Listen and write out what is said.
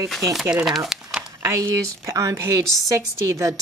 Can't get it out. I used on page 60 the